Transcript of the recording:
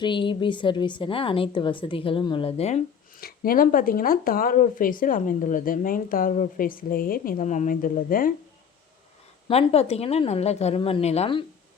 Free EB service என அனைத்து வசதிகளும் உள்ளது. நிலம் பார்த்திங்கன்னா தார் ரோட் ஃபேஸில் அமைந்துள்ளது. மெயின் தார் ரோட் ஃபேஸிலேயே நிலம் அமைந்துள்ளது. மண் பார்த்திங்கன்னா நல்ல கருமண் நிலம்.